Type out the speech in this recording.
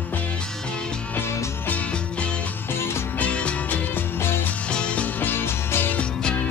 (no speech)